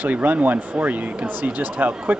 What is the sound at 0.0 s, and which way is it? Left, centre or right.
Speech, right.